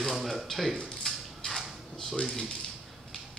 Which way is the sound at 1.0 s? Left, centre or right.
Centre.